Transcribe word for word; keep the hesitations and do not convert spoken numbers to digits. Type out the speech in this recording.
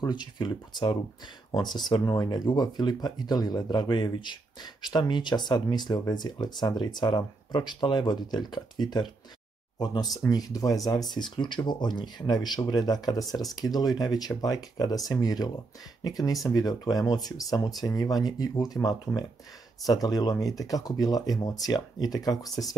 Nikolić i Filipu Caru. On se osvrnuo i na ljubav Filipa i Dalile Dragojević. Šta Mića sad misli o vezi Aleksandra i cara, pročitala je voditeljka Twitter. Odnos njih dvoje zavisi isključivo od njih. Najviše uvreda kada se raskidalo i najveće bajke kada se mirilo. Nikad nisam video tu emociju, samo ucenjivanje i ultimatume. Sa Dalilom je itekako bila emocija, itekako se sve